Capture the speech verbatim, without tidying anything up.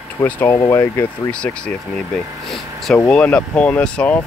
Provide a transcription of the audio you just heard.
Twist all the way, go three sixty if need be. So we'll end up pulling this off.